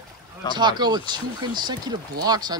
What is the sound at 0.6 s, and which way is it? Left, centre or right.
Speech, centre.